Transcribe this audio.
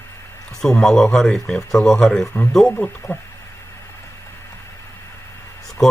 Сума логарифмів — це логарифм добутку.